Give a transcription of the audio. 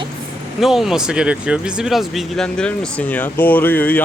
Ne olması gerekiyor? Bizi biraz bilgilendirir misin ya? Doğruyu,